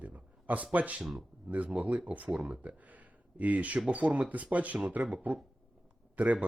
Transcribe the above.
А спадщину не змогли оформити. І щоб оформити спадщину, треба.